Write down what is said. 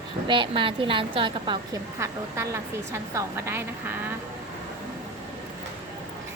แวะมาที่ร้านจอยกระเป๋าเข็มขัดโลตัสหลักสี่ชั้น 2ก็ได้นะคะ